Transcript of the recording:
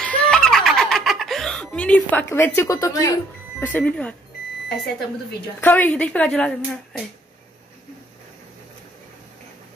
Mini faca. Vai ser que eu tô aqui. Vai ser mini faca. Essa é a thumb do vídeo, ó. Calma aí, deixa eu pegar de lado. Aí.